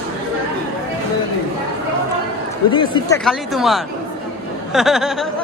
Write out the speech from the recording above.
ওইদিকে সিটটা খালি তোমার।